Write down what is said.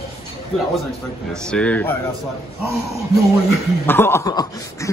Dude, I wasn't expecting that. Yes, sir. All right, that's like, oh, no way.